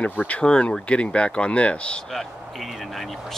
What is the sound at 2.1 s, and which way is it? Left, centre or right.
Speech, centre.